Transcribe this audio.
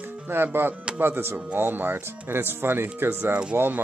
I bought this at Walmart, and it's funny because